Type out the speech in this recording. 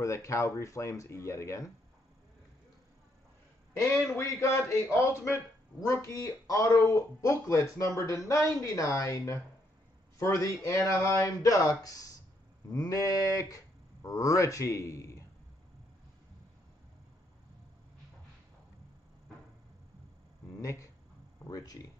For the Calgary Flames yet again. And we got a Ultimate Rookie Auto Booklets numbered to 99 for the Anaheim Ducks, Nick Ritchie. Nick Ritchie.